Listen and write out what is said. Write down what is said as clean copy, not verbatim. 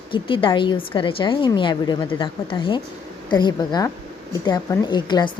किती डाळी यूज करायच्या आहे हे मी या व्हिडिओमध्ये दाखवत आहे. तर हे बघा, इथे आपण एक ग्लास.